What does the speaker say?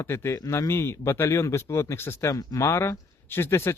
На мій батальйон безпілотних систем Мара. 60.